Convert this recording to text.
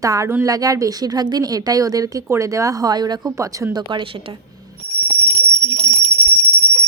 দারুণ লাগে। আর বেশিরভাগ দিন এটাই ওদেরকে করে দেওয়া হয়, ওরা খুব পছন্দ করে সেটা।